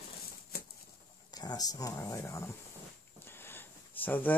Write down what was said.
Cast some more light on them. So